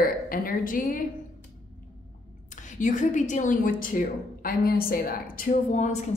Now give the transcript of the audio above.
Energy. You could be dealing with two. I'm going to say that. Two of Wands can